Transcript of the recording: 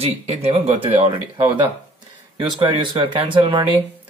G. ಇದು ನಿಮಗೆ ಗೊತ್ತಿದೆ ಆಲ್ರೆಡಿ, ಹೌದಾ? U square u square cancel ಮಾಡಿ.